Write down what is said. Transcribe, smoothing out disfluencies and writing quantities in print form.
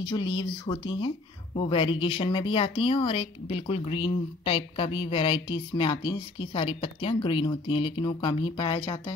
जो लीव्स होती हैं वो वेरिगेशन में भी आती हैं और एक बिल्कुल ग्रीन टाइप का भी वैरायटी इसमें आती है, इसकी सारी पत्तियां ग्रीन होती हैं, लेकिन वो कम ही पाया जाता है।